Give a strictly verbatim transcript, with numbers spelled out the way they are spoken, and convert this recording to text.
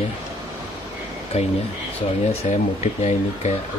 Kainnya, soalnya saya motifnya ini kayak.